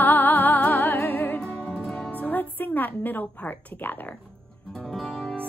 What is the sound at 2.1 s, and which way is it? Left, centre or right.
A woman's voice, left.